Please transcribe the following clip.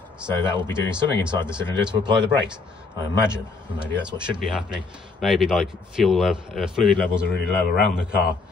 So that will be doing something inside the cylinder to apply the brakes, I imagine. Maybe that's what should be happening. Maybe like fuel fluid levels are really low around the car.